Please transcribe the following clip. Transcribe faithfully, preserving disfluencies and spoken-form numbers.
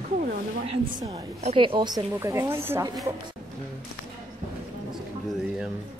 Corner on the right hand side. Okay, awesome. We'll go get stuff. Alright, do you want to get your box? This could be the um.